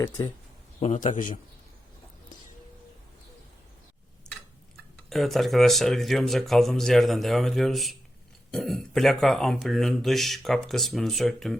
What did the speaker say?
Buna takacağım. Evet arkadaşlar, videomuza kaldığımız yerden devam ediyoruz. Plaka ampulünün dış kap kısmını söktüm.